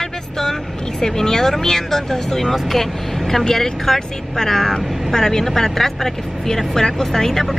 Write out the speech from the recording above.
Galveston y se venía durmiendo, entonces tuvimos que cambiar el car seat para viendo para atrás, para que fuera acostadita, porque